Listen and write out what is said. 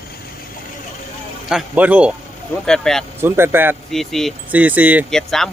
อ่ะ เบอร์โทร 088 088 44 44 73